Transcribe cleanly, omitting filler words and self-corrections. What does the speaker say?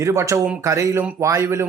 ഇരുപക്ഷവും കരയിലും വായുവിലും.